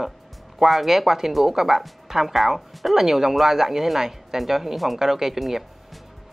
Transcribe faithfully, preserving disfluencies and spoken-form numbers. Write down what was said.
Qua ghé qua Thiên Vũ các bạn tham khảo rất là nhiều dòng loa dạng như thế này dành cho những phòng karaoke chuyên nghiệp.